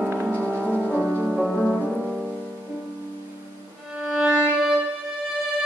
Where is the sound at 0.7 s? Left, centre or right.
Centre.